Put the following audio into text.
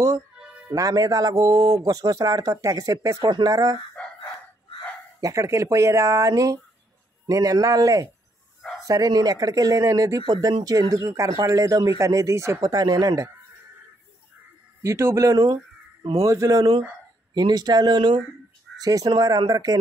నా మీద అలాగో గుసగుసలాడుతూ తెగ చెప్పేసుకుంటున్నారు, ఎక్కడికి వెళ్ళిపోయారా అని. నేను విన్నానులే, సరే నేను ఎక్కడికి వెళ్ళాను అనేది పొద్దున్నుంచి ఎందుకు కనపడలేదో మీకు అనేది చెప్తానేనండి. యూట్యూబ్లోను, మోజులోను, ఇన్స్టాలోను చేసిన వారు అందరికీ.